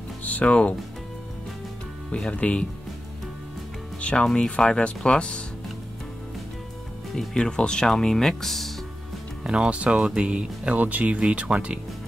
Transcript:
So we have the Xiaomi 5S Plus, the beautiful Xiaomi Mix, and also the LG V20.